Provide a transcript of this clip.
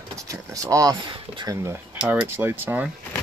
Let's turn this off. We'll turn the Poweritz lights on.